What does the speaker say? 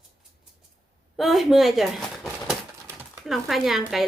เอ้ยเมื่อยจ้ะ เราพายางไกล